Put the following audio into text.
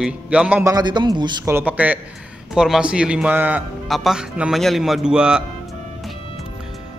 Gampang banget ditembus kalau pakai formasi 5 apa namanya 5-2.